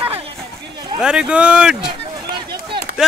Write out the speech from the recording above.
Very good.